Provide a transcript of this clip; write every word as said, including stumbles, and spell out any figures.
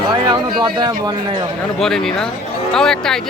ভাই, এখনো দর দামে বলে নাই। এখনো বলেনি না, তাও একটা আইডিয়া।